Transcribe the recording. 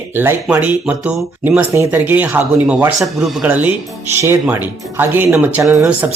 Like ಮಾಡಿ ಮತ್ತು ನಿಮ್ಮ ಸ್ನೇಹಿತರಿಗೆ ಹಾಗೂ ನಿಮ್ಮ ವಾಟ್ಸ್ಆಪ್ ಗ್ರೂಪ್ಗಳಲ್ಲಿ ಶೇರ್ ಮಾಡಿ. ಹಾಗೆ ನಮ್ಮ ಚಾನೆಲ್.